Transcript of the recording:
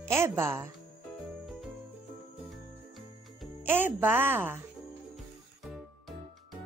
Eba. Eba.